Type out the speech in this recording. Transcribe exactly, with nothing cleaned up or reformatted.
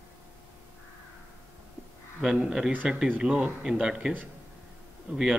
When reset is low, in that case we are